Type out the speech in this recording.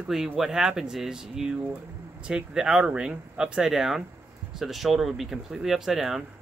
Basically, what happens is you take the outer ring upside down, so the shoulder would be completely upside down.